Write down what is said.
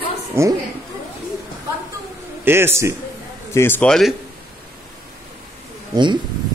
Um? Esse. Quem escolhe? Um.